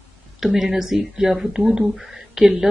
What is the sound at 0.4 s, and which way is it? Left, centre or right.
Speech, centre.